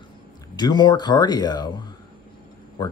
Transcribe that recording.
Do more cardio.